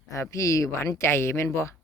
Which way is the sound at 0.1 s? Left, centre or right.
Left.